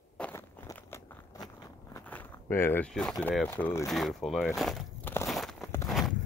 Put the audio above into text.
Man, it's just an absolutely beautiful night.